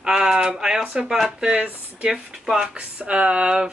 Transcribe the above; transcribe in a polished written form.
I also bought this gift box of